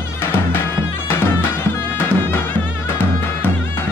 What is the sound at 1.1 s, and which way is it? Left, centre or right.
Music, left.